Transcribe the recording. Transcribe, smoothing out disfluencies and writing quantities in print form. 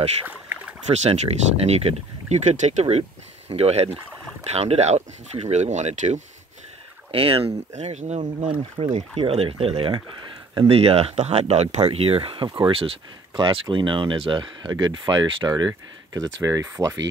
For centuries. And you could take the root and go ahead and pound it out if you really wanted to. And there's none really here. Oh, there they are. And the hot dog part here, of course, is classically known as a good fire starter because it's very fluffy.